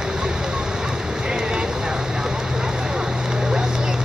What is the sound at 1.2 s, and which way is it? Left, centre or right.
Vehicle, centre.